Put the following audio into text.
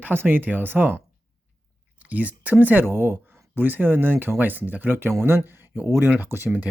파손이 되어서 이 틈새로 물이 새는 경우가 있습니다. 그럴 경우는 오링을 바꾸시면.